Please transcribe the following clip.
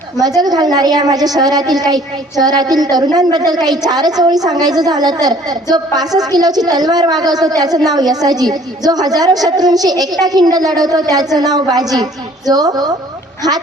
मजल घालणारे या माझ्या शहरातील तरुणांबद्दल काही चारच ओळी सांगायचं झालं तर, जो 65 किलोची तलवार वागवतो त्याचं नाव यसाजी, जो हजारो शत्रूंशी एकटा खिंड लढवतो त्याचं नाव बाजी, जो हात.